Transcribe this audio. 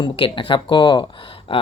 ภูเก็ตนะครับก็